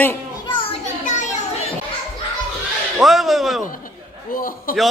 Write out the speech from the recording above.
어이구, 어이구. 야.